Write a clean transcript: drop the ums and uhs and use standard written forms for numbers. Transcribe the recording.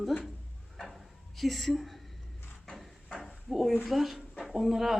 Kesin bu oyuklar onlara.